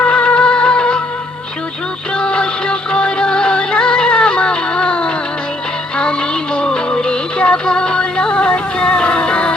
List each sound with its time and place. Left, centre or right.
0.0 s music: left
2.1 s music: left
8.8 s a sound: left